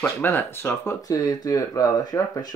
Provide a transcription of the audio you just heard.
20 minutes, so I've got to do it rather sharpish.